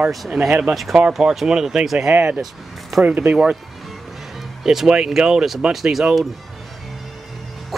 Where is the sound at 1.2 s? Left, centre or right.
Centre.